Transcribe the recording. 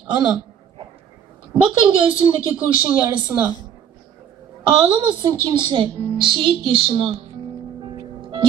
Ana. Bakın göğsümdeki kurşun yarasına. Ağlamasın kimse şehit yaşıma.